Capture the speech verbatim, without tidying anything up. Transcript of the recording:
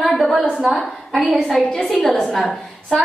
Double असणार आणि हे साईडचे सिंगल असणार. सात.